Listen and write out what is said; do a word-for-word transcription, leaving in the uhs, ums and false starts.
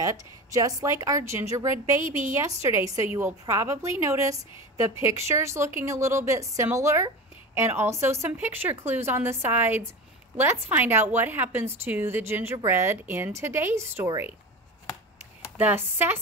Just like our gingerbread baby yesterday. So you will probably notice the pictures looking a little bit similar and also some picture clues on the sides. Let's find out what happens to the gingerbread in today's story. The sassy